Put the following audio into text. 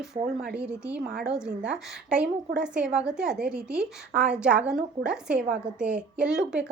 Fold ಮಾಡಿ ಈ ರೀತಿ ಮಾಡೋದ್ರಿಂದ ಟೈಮು ಕೂಡ ಸೇವ್ ಆಗುತ್ತೆ, ಅದೇ ರೀತಿ ಆ ಜಾಗನೂ ಕೂಡ ಸೇವ್ ಆಗುತ್ತೆ. ಎಲ್ಲಿಗೆ.